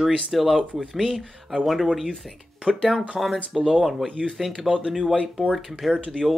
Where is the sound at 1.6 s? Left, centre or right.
Centre.